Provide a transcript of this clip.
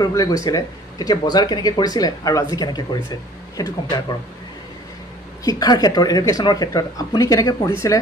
কৰিবলৈ গৈছিলে, তেতিয়া বজাৰ কেনেকৈ কৰিছিলে আৰু আজি কেনেকৈ কৰিছে, সেইটো কম্পেয়াৰ কৰক। শিক্ষাৰ ক্ষেত্ৰত, এডুকেশ্যনৰ ক্ষেত্ৰত আপুনি কেনেকৈ পঢ়িছিলে।